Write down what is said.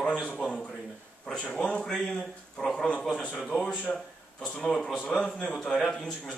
Охороні закони України, про Червону України, про охорону навколишнього середовища, постанови про зелену книгу та ряд інших.